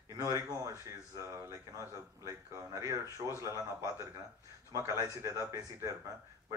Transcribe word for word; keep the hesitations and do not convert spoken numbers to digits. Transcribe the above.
இன்ன வரைக்கும் she's like you know like நிறைய ஷோஸ்லலாம் நான் பார்த்துருக்கேன். சும்மா கலாய்ச்சிட்டு ஏதாவது பேசிகிட்டே இருப்பேன். பட்.